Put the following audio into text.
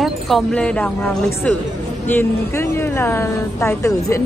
Com lê đàng hoàng lịch sự, nhìn cứ như là tài tử diễn.